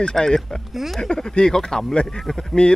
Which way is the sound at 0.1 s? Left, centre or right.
Centre.